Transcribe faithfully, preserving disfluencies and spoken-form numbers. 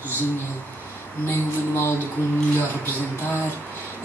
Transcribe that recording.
Cozinha, nem o manual de como melhor representar.